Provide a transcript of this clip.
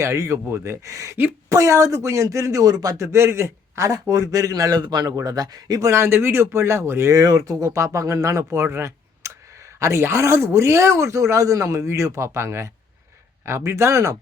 அழிக்க போகுது. இப்போயாவது கொஞ்சம் திருந்தி ஒரு 10 பேருக்கு, அட ஒரு பேருக்கு நல்லது பண்ணக்கூடாதா? இப்போ நான் இந்த வீடியோ போடல, ஒரே ஒருத்தவங்க பார்ப்பாங்கன்னு தானே போடுறேன். அட யாராவது ஒரே ஒருத்தவராவது நம்ம வீடியோ பார்ப்பாங்க, அப்படி தானே நான்.